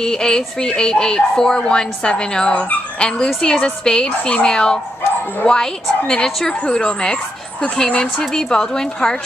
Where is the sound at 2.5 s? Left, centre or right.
Left.